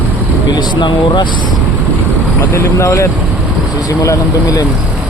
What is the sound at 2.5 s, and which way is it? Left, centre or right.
Speech, left.